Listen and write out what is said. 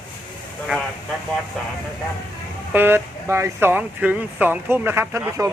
ตลาดบางบอน3นะครับ เปิดบ่าย2ถึง2ทุ่มนะครับท่านผู้ชม